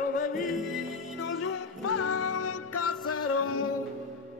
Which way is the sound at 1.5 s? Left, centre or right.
Left.